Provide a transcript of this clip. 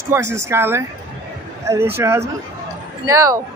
Question, Skylar. Is this your husband? No.